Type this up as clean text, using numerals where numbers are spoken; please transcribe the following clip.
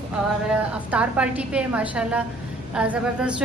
और अफ्तार पार्टी पे माशाल्लाह ज़बरदस्त।